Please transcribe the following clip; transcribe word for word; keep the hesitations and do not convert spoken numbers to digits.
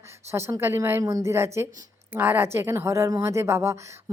শ্মশানকালী মায়ের মন্দির আছে। আর আছে এখানে হর হর মহাদেব বাবা।